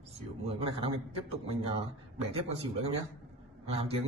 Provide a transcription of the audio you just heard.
Xỉu 10, con này khả năng mình tiếp tục mình bẻ tiếp con xỉu nữa em nhé. Làm tiếng.